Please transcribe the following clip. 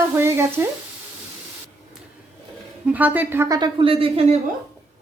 হয়ে গেছে। ভাতের ঢাকাটা খুলে দেখে নেব।